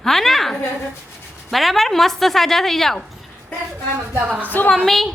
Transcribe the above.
હા ના, બરાબર, મસ્ત સાજા થઈ જાઓ. શું મમ્મી?